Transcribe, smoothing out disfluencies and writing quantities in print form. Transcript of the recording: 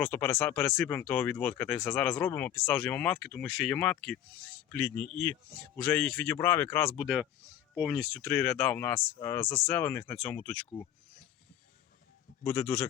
Просто пересипемо того відводка та й все. Зараз робимо, підсаджуємо матки, тому що є матки плідні, і вже їх відібрав, якраз буде повністю три ряда у нас заселених на цьому точку. Буде дуже.